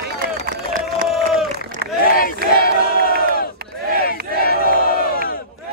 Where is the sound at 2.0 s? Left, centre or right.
Left.